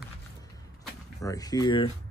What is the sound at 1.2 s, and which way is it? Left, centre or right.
Speech, centre.